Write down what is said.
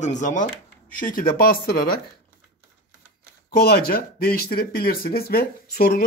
Zaman şu şekilde bastırarak kolayca değiştirebilirsiniz ve sorunu.